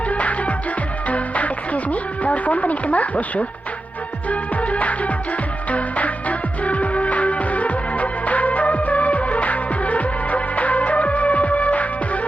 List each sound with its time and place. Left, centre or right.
0.1 s music: left